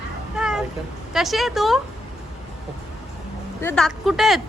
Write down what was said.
काय? कशी आहे तू? तुझे दात कुठे आहेत?